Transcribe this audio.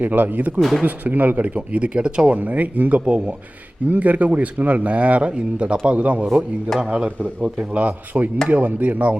ஓகேங்களா? இதுக்கும் இதுக்கும் சிக்னல் கிடைக்கும். இது கிடைச்ச உடனே இங்கே போவோம். இங்கே இருக்கக்கூடிய சிக்னல் நேராக இந்த டப்பாவுக்கு தான் வரும். இங்கே தான் வேலை இருக்குது. ஓகேங்களா? ஸோ இங்கே வந்து என்ன ஆகும்?